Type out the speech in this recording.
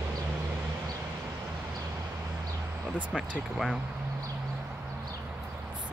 Well, this might take a while.